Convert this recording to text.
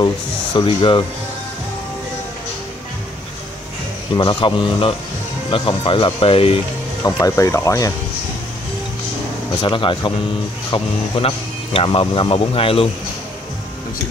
Soliger. Nhưng mà nó không phải là P, không phải P đỏ nha. Mà sao nó lại không có nắp, ngàm M42 luôn.